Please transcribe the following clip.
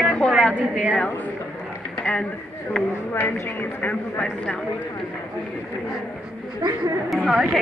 Call out to females, and the phalanges amplify sound. It's not okay.